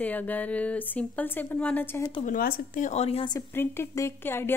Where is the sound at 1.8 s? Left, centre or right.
Left.